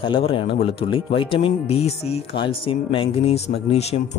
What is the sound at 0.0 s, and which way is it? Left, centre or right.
Speech, left.